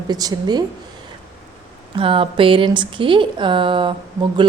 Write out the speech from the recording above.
అనిపించింది. పేరెంట్స్కి ముగ్గులు.